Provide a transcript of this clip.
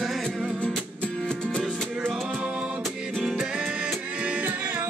'Cause we're all getting down.